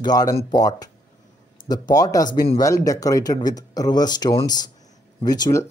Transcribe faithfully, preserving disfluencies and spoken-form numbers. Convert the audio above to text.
Garden pot. The pot has been well decorated with river stones, which will